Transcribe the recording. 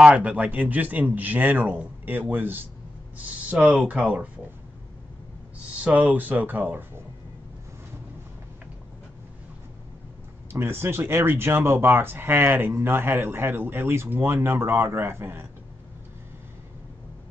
But like in general, it was so colorful. So colorful. I mean, essentially every jumbo box had at least one numbered autograph in it.